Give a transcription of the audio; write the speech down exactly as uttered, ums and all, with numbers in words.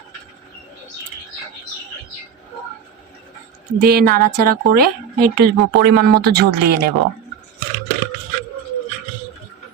দিয়ে নাড়াচাড়া করে একটু পরিমাণ মতো ঝোল দিয়ে নেব।